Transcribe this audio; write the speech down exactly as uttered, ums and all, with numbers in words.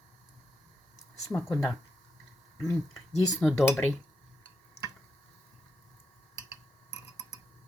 Смакота. Дійсно добрий.